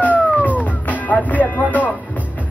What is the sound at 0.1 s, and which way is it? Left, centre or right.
Music, right.